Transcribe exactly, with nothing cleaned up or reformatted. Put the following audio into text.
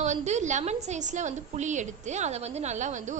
வந்து லெமன் சைஸில் வந்து புளி எடுத்து அதை வந்து நல்லா வந்து.